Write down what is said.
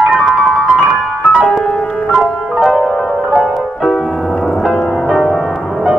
(no speech)